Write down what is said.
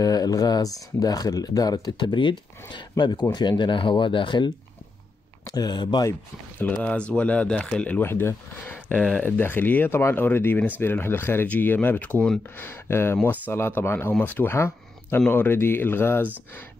الغاز داخل دارة التبريد، ما بيكون في عندنا هواء داخل pipe الغاز ولا داخل الوحدة الداخلية. طبعا already بالنسبة للوحدة الخارجية ما بتكون موصلة طبعا أو مفتوحة، لأنه already الغاز.